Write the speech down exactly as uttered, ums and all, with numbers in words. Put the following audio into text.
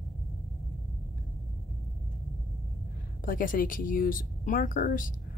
But like I said, you could use markers.